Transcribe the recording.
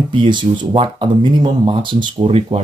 PSUs, what are the minimum marks and score required?